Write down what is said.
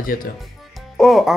Где ты? О,